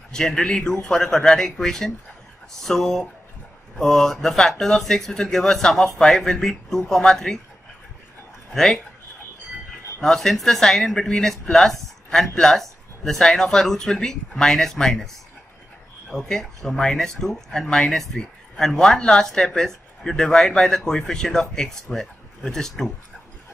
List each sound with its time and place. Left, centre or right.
0.1 s speech: centre
10.0 s speech: centre
16.1 s speech: centre